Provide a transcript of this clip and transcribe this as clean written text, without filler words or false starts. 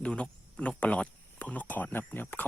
ดูนกประหลอดพวกนกขอดนะครับเนี่ยเข้า